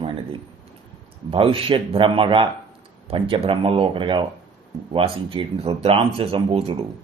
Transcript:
భవిష్యత్ బ్రహ్మగా పంచబ్రహ్మలో ఒకటిగా వాసించే రుద్రాంశ సంభూతుడు.